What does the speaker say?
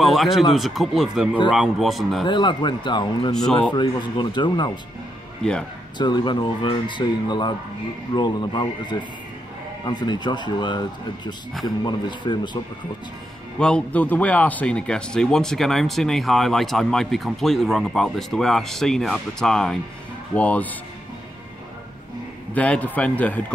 Well, actually, there was a couple of them around, wasn't there? Their lad went down and the referee wasn't going to do now. Yeah. Till he went over and seen the lad rolling about as if Anthony Joshua had just given one of his famous uppercuts. Well, the way I seen it, Guesty, once again, I haven't seen any highlights, I might be completely wrong about this. The way I seen it at the time was their defender had